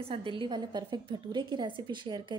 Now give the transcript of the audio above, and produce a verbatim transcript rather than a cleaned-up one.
साथ दिल्ली वाले परफेक्ट भटूरे की रेसिपी शेयर कर।